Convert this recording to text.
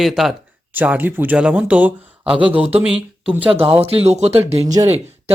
येतात. चार्ली पूजाला म्हणतो, अगं गौतमी, तुमच्या गावातली लोक तर डेंजर आहे. त्या.